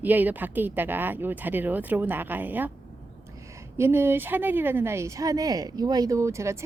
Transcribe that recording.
이 아이도 밖에 있다가 요 자리로 들어온 아가예요. 얘는 샤넬이라는 아이, 샤넬. 이 아이도 제가